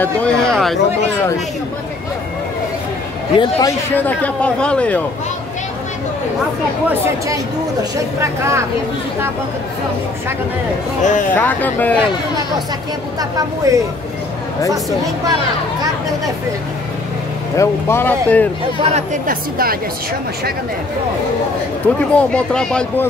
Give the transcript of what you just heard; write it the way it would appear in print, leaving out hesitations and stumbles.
É R$2, é R$2. E ele tá enchendo aqui é pra valer, ó. Qualquer coisa, você tiver em dúvida, chegue pra cá, vem visitar a banca do seu amigo Chaga Nelo. É. Chaga Nelo. Aqui o negócio aqui é botar pra moer. Só se vende barato, o cara deu defeito. É o barateiro. É o barateiro da cidade, se chama Chaga Nelo. Tudo de bom, bom trabalho, boas.